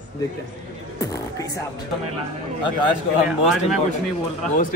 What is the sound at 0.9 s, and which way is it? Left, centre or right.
Music, centre.